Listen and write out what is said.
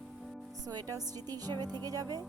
So এটাও স্মৃতি হিসেবে থেকে যাবে।